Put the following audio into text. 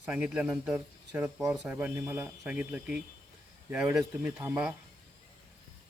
सांगितल्यानंतर शरद पवार साहेबांनी मला सांगितलं की यावेळेस तुम्ही थांबा.